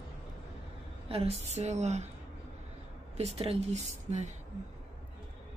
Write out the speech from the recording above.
Расцвела пестролистная.